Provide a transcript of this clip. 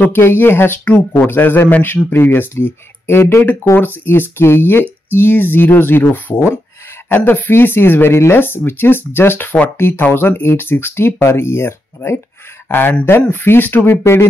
So KEA has two codes, as I mentioned previously. Aided course is KEA E004 and the fees is very less, which is just 40,860 per year, right? And then fees to be paid in